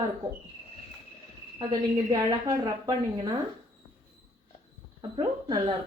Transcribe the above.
இருக்கும். அதை நீங்கள் இப்படி அழகாக ரப் பண்ணிங்கன்னா அப்புறம் நல்லாயிருக்கும்.